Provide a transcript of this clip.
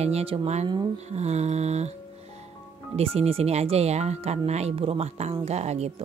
Cuman di sini-sini aja ya, karena ibu rumah tangga gitu.